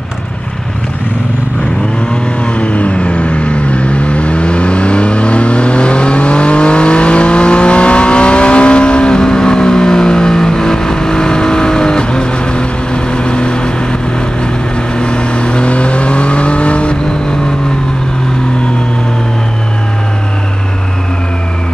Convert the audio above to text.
(no speech)